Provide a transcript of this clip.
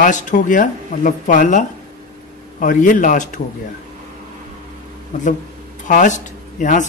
First हो गया मतलब पहला, और ये लास्ट हो गया मतलब फर्स्ट। यहाँ से।